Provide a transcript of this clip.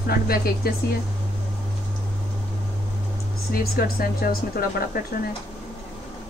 Front back एक जैसी है। स्लीव्स का डिज़ाइन जो है उसमें थोड़ा बड़ा पैटर्न है।